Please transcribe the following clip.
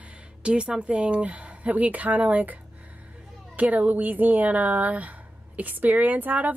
Do something that we could kind of like get a Louisiana experience out of.